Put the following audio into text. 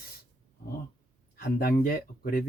한 단계 업그레이드.